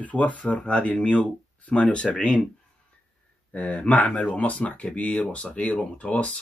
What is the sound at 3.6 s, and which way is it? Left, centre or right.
Speech, left.